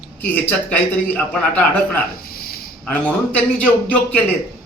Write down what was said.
की ह्याच्यात काहीतरी आपण आता अडकणार, आणि म्हणून त्यांनी जे उद्योग केलेत.